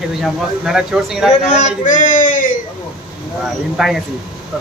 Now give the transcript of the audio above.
Bus, ନାହେଲେ ଛୋଟ ସିଙ୍ଗଡ଼ା ନାହେଲେ ନେଇ। ଏନ୍ତା ହିଁ ଅଛି। ତ।